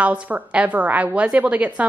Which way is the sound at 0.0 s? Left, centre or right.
Right.